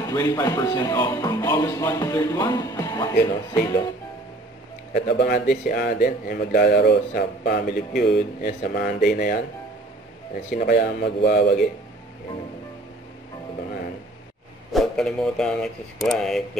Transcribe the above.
25% off from August 1 to 31. Yun o, sale o. At abangan din si Aden ay maglalaro sa Family Feud sa Monday na yan. Sino kaya ang magwawagi? Yan o. Abangan. Huwag kalimutan mag-subscribe.